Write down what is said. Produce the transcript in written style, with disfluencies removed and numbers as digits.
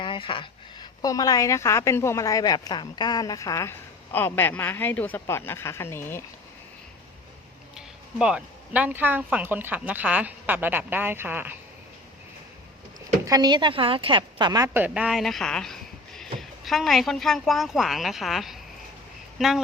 ได้ค่ะ พวงมาลัยนะคะ เป็นพวงมาลัยแบบ3ก้านนะคะ ออกแบบมาให้ดูสปอร์ตนะคะคันนี้ เบาะด้านข้างฝั่งคนขับนะคะ ปรับระดับได้ค่ะ คันนี้นะคะแคปสามารถเปิดได้นะคะ ข้างในค่อนข้างกว้างขวางนะคะ นั่ง